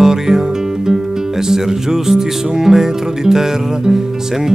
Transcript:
Esser giusti su un metro di terra, sempre.